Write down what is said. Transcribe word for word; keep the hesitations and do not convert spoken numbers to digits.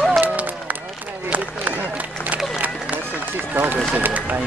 Es chistoso ese.